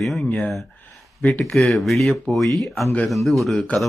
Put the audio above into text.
இங்கே வீட்டுக்கு வெளியே போய் அங்கேருந்து ஒரு கதவு.